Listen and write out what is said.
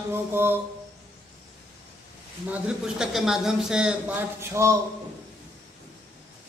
लोगों को माधुरी पुस्तक के माध्यम से पाठ 6।